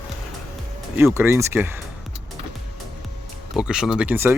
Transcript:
І українське. Поки що не до кінця.